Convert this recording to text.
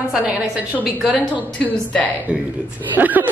On Sunday, and I said she'll be good until Tuesday. You did say that.